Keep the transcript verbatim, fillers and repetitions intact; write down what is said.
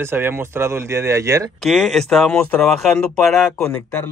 Les había mostrado el día de ayer que estábamos trabajando para conectar.